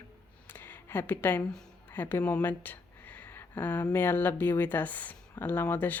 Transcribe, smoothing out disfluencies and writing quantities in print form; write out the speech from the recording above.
Happy time, happy moment. May Allah be with us. আল্লাহ আমাদের।